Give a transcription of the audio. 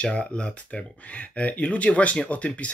Lat temu. I ludzie właśnie o tym pisali.